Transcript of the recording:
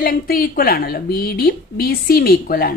Length equal ആണല്ലോ, BDയും BCയും equal ആണ്.